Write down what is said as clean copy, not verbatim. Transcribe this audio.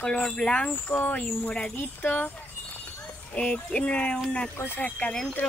Color blanco y moradito. Tiene una cosa acá adentro.